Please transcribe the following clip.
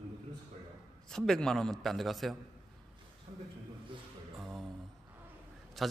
정도 들었을걸요. 300만 원밖에 안 들어갔어요? 300 정도 들었을걸요.